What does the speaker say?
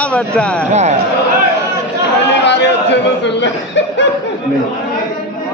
बच्चा है। पहली बार अच्छे से सुन ले। नहीं।